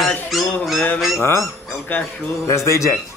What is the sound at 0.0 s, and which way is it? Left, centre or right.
Dog, centre.